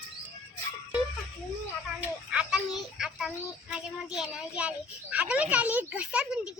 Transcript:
मी थकली नाही. आता मी माझ्यामध्ये एनर्जी आली. आता मी चालली घसरगुंडी.